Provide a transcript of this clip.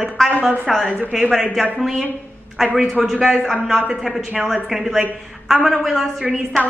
Like, I love salads, okay? But I've already told you guys, I'm not the type of channel that's gonna be like, I'm on a weight loss journey, salad.